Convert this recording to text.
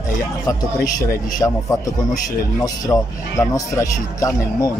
Ha fatto crescere, diciamo, ha fatto conoscere la nostra città nel mondo.